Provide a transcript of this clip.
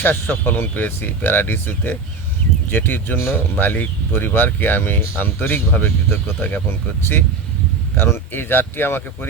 অবিশ্বাস্য ফলন পেয়েছি প্যারাডিসুতে, যেটির জন্য মালিক পরিবারকে আমি আন্তরিকভাবে কৃতজ্ঞতা জ্ঞাপন করছি। কারণ এই জাতটি আমাকে।